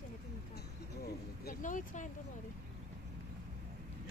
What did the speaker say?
But no, it's fine, don't worry.